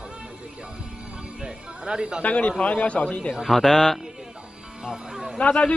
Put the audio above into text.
大哥，你跑那边要小心一点。好的。好，那在绿。